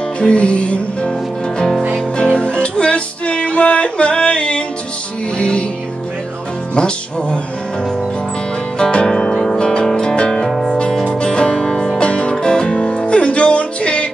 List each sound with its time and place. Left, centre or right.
0.2 s music: left
2.2 s music: left
6.7 s music: left
8.7 s music: centre
10.4 s music: centre
11.1 s music: left